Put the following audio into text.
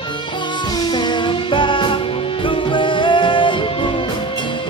Something about the way you move.